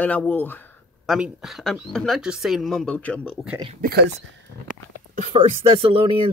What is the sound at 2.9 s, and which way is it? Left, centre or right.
Speech, left.